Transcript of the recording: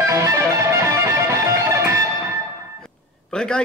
We gaan kijken.